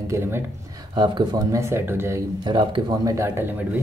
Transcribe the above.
की लिमिट आपके फ़ोन में सेट हो जाएगी और आपके फ़ोन में डाटा लिमिट भी।